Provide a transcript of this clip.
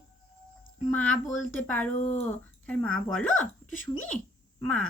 মা বলতে পারো। তাহলে মা বলো, একটু শুনি। মা।